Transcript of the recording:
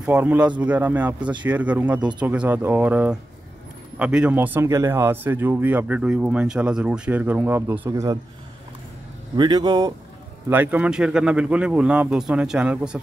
Formulas वगैरह मैं आपके साथ शेयर करूँगा दोस्तों के साथ, और अभी जो मौसम के लिहाज से जो भी अपडेट हुई वो मैं इंशाल्लाह ज़रूर शेयर करूँगा आप दोस्तों के साथ। वीडियो को like comment share करना बिल्कुल नहीं भूलना। आप दोस्तों ने चैनल को।